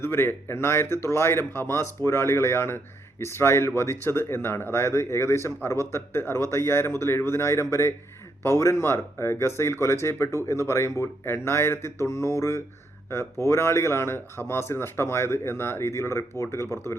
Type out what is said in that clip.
ഇതുവരെ 8900 Hamas പോരാളികളെയാണ് Israel വധിച്ചത് എന്നാണ്. അതായത് ഏകദേശം 65,000 മുതൽ 70,000 വരെ പൗരന്മാർ ഗസയിൽ കൊല ചെയ്യപ്പെട്ടു എന്ന് പറയുമ്പോൾ 8090 പോരാളികളാണ് ഹമാസിന് നഷ്ടമായത് എന്ന രീതിയിലുള്ള റിപ്പോർട്ടുകൾ പുറത്തു വരുന്നു.